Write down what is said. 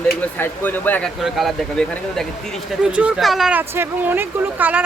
এগুলো সাইড করে নেবো, এক এক করে কালার দেখাবো। এখানে কিন্তু দেখেন 30টা 40টা প্রচুর কালার আছে এবং অনেকগুলো কালার।